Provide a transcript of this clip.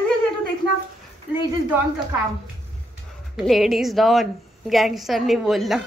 तो देखना ladies don का काम। Ladies don, gangster नहीं बोलना।